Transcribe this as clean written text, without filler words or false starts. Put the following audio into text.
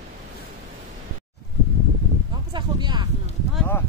不在后面啊。啊。